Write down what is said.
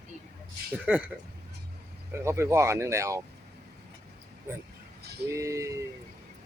เออเขาไปพ้อกันจั่งใดเอา นั่น อุ้ย